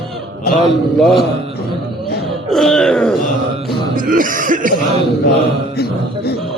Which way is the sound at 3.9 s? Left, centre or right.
Right.